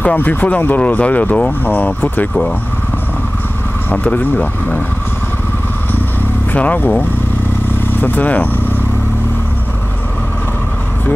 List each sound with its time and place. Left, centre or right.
0.0 s speech: left
3.9 s speech: left
6.5 s speech: left